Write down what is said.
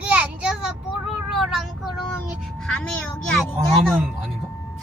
여기 앉아서 뽀로로랑 크롱이 밤에 여기 이거 앉아서 광화문 아닌가?